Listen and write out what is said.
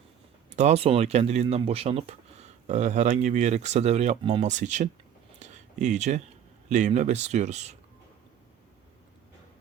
Daha sonra kendiliğinden boşanıp herhangi bir yere kısa devre yapmaması için iyice lehimle besliyoruz.